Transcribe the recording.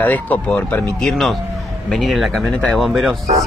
Agradezco por permitirnos venir en la camioneta de bomberos.